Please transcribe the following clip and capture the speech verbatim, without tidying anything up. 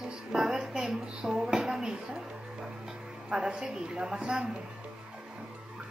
La vertemos sobre la mesa para seguirla amasando.